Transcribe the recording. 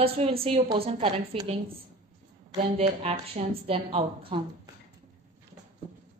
First we will see your person current feelings, then their actions, then outcome.